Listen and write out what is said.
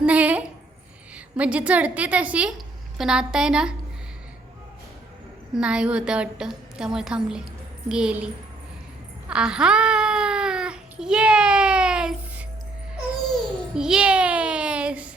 नाही, म्हणजे चढते तशी, पण आता आहे ना नाही होत वाटतं, त्यामुळे थांबले. गेली. आहा, येस येस.